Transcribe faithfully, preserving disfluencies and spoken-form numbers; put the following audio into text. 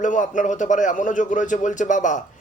আপনার হতে পারে, এমনও যোগ রয়েছে বলছে বাবা।